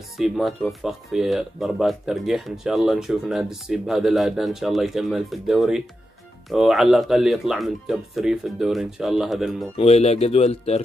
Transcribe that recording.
السيب ما توفق في ضربات ترجيح. إن شاء الله نشوف نادي السيب بهذا الأداء إن شاء الله يكمل في الدوري، وعلى الأقل يطلع من top 3 في الدوري إن شاء الله هذا الموسم. وإلى جدول.